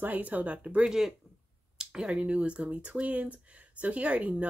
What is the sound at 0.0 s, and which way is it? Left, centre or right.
Speech, right.